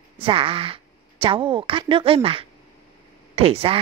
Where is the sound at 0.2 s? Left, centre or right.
Right.